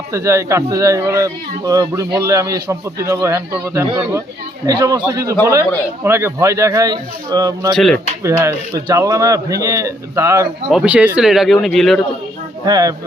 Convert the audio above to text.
মারতে যাই, কাটতে যাই, এবারে বুড়ি মরলে আমি এই সম্পত্তি নেবো, হ্যান করবো ত্যান করবো, এই সমস্ত কিছু বলে ওনাকে ভয় দেখায়। ছেলে? হ্যাঁ, জানলা ভেঙে দাগ। অফিসে এসেছিল এর আগে উনি বিএলওতে? হ্যাঁ।